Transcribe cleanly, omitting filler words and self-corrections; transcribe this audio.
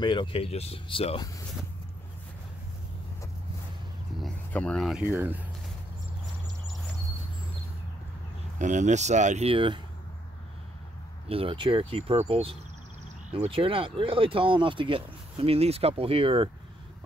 Tomato cages. So come around here, and then this side here is our Cherokee purples, in which they're not really tall enough to get. I mean, these couple here are